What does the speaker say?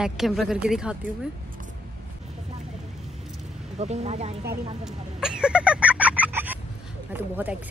Back camera करके दिखाती हूँ मैं। मैं तो बहुत